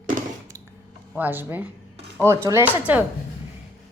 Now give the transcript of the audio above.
ও আসবে। ও চলে এসেছো?